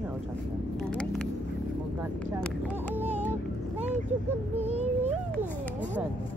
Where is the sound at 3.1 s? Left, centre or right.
Centre.